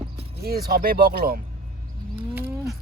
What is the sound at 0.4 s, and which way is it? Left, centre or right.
Speech, right.